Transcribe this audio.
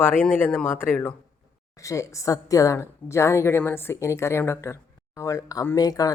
പറയുന്നില്ലെന്ന് മാത്രമേ ഉള്ളൂ. പക്ഷേ സത്യം അതാണ്. ജാനകിയുടെ മനസ്സ് എനിക്കറിയാം ഡോക്ടർ. അവൾ അമ്മയെ കാണാൻ.